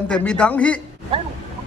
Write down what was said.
Midang hi.